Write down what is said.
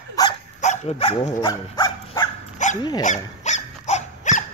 Good boy. Yeah.